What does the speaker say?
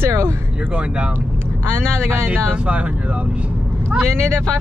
Zero. You're going down. I'm not going down. I need those $500. You need the